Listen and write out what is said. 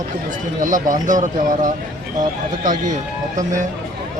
ಮತ್ತು ಮುಸ್ಲಿಂ ಎಲ್ಲ ಬಾಂಧವರ ತ್ಯವಹಾರ. ಅದಕ್ಕಾಗಿ ಮತ್ತೊಮ್ಮೆ.